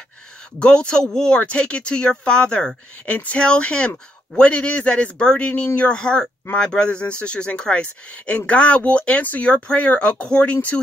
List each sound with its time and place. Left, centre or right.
0.6 s speech: centre